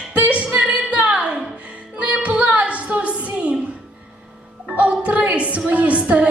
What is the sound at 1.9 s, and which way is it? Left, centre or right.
Music, right.